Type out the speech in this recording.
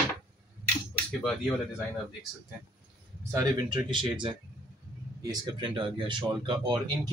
उसके बाद ये वाला डिज़ाइन आप देख सकते हैं, सारे विंटर के शेड्स हैं। ये इसका प्रिंट आ गया शॉल का, और इनकी।